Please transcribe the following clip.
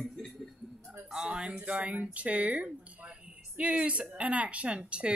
I'm going to use an action to